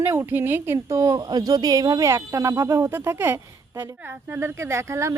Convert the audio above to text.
উঠিনি, কিন্তু যদি এইভাবে একটানাভাবে হতে থাকে তাহলে আপনাদেরকে দেখালাম।